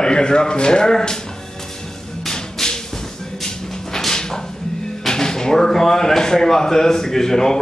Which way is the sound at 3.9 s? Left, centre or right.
Centre.